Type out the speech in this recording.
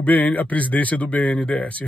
A presidência do BNDES.